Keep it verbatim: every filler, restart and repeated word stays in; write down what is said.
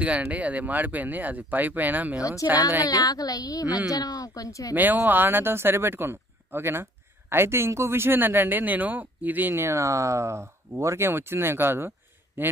అండి అది మాడిపోయింది. అది పై పైన మేము సాయంత్రానికి మేము ఆనతో సరిపెట్టుకున్నాం, ఓకేనా. అయితే ఇంకో విషయం ఏంటంటే అండి, నేను ఇది నేను ఊరికేం వచ్చిందేం కాదు. నేను.